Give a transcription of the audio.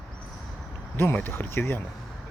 Думайте, харків'яни.